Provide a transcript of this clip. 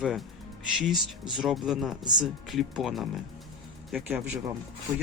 V6 зроблена з кліпонами. Як я вже вам пояснив.